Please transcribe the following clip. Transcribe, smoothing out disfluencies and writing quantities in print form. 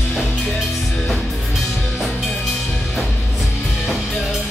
Gets delicious.